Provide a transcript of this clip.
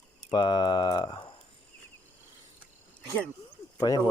Pa. Ayan. Pa yan.